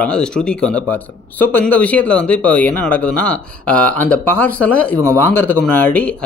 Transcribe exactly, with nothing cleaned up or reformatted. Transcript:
அது ஸ்ருதிக்கு வந்த பார்சல். ஸோ இப்போ இந்த விஷயத்தில் வந்து இப்போ என்ன நடக்குதுன்னா, அந்த பார்சலை இவங்க வாங்குறதுக்கு முன்னாடி.